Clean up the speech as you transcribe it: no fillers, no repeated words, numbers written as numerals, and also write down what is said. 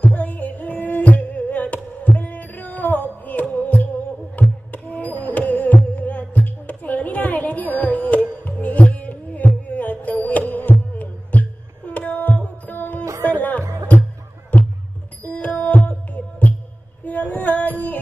ให้เลือดเป็นโรคผิว แห้งเหือด ใจไม่ได้เลยเนี่ย มีเลือดจะวิ่ง น้องจงสละ โลหิต เพื่อให้